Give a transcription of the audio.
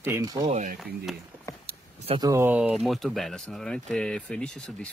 Tempo e quindi è stato molto bello, sono veramente felice e soddisfatto.